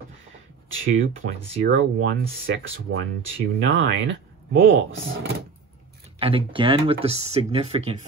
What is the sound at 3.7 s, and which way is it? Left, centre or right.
Speech, right.